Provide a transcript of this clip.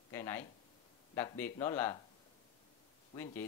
Cây nảy. Đặc biệt nó là quý anh chị.